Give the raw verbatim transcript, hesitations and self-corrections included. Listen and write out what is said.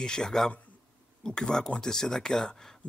Enxergar o que vai acontecer daqui a